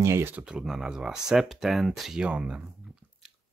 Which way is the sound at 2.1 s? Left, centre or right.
Right.